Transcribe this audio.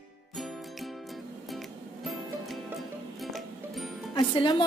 আসসালামু।